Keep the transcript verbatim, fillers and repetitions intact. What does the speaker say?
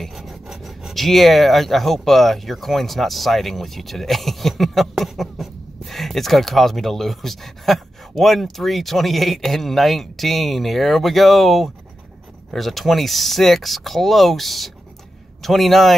G A, I, I hope uh, your coin's not siding with you today. You know? It's gonna cause me to lose. one, three, twenty-eight, and nineteen. Here we go. There's a twenty-six, close. twenty-nine.